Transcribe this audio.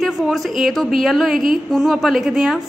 تے فورس A توں B ول ہوئے گی، اوہنوں آپاں لکھدے ہاں۔